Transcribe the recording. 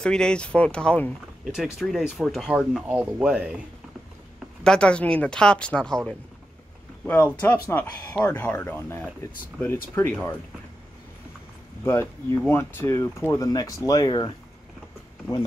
3 days for it to harden. It takes 3 days for it to harden all the way. That doesn't mean the top's not hardened. Well, the top's not hard hard on that, but it's pretty hard. But you want to pour the next layer when